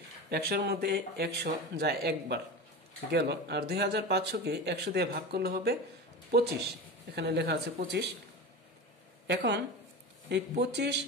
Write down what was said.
100-র মধ্যে 100 যায় একবার গেল, আর 2500কে 100 দিয়ে ভাগ করলে হবে 25, এখানে লেখা আছে 25। এখন এই 25।